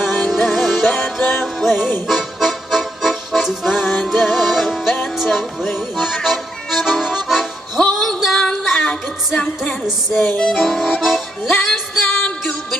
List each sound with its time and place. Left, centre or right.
0.0 s music: centre
1.4 s music: centre
7.9 s a sound: centre
8.7 s music: centre
9.8 s music: centre